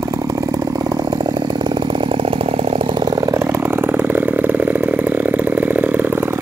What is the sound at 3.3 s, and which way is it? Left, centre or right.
Chainsaw, right.